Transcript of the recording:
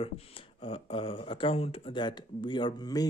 account that we are